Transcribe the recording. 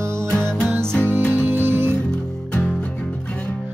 Limousine.